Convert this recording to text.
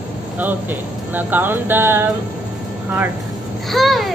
Okay, now count the heart. Heart.